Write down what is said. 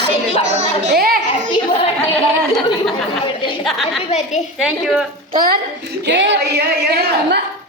Happy birthday. Thank you. तर हे थांबा.